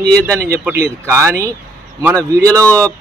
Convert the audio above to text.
చేయొద్దని నేను చెప్పట్లేదు, కానీ మన వీడియోలో.